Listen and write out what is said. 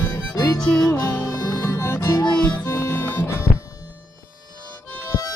Ritual fertility.